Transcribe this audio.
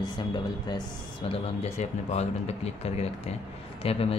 जैसे हम double press, मतलब हम जैसे अपने पावर बटन पर क्लिक करके रखते हैं तो यहाँ पे हमारे।